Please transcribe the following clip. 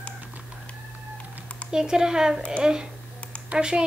You could have, actually.